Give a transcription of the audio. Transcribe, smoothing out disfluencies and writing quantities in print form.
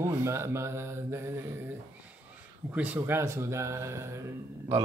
Ma in questo caso da.